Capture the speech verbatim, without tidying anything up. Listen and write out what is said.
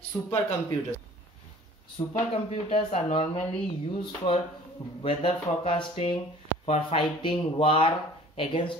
Supercomputers. Supercomputers are normally used for weather forecasting, for fighting war against.